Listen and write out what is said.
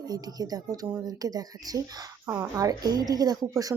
এইদিকে দেখো তোমাদেরকে দেখাচ্ছি। আর এইদিকে দেখো উপাসনা।